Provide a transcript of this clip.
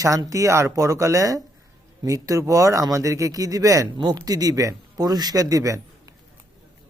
শান্তি, আর পরকালে মৃত্যুর পর আমাদেরকে কি দিবেন? মুক্তি দিবেন, পুরস্কার দিবেন।